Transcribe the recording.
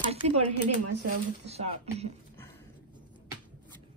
I keep on hitting myself with the salt.